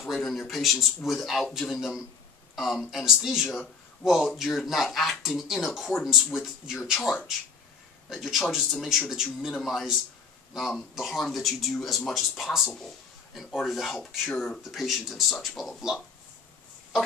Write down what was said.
Operate on your patients without giving them anesthesia, well, you're not acting in accordance with your charge. Right? Your charge is to make sure that you minimize the harm that you do as much as possible in order to help cure the patient and such, blah, blah, blah.